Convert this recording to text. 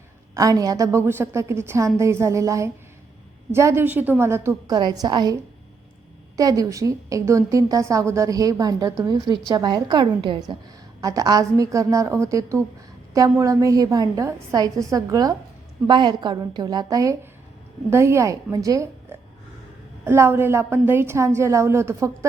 आणि आता बघू शकता किती छान दही झालेलं आहे. ज्या दिवशी तुम्हाला तूप करायचं आहे त्या दिवशी एक 2-3 तास अगोदर हे भांडं तुम्ही फ्रीजच्या बाहेर काढून ठेवायचं. आता आज मी करणार होते तूप, त्यामुळं मी हे भांडं साईचं सगळं बाहेर काढून ठेवलं. आता हे दही आहे, म्हणजे लावलेलं आपण दही छान जे लावलं होतं फक्त.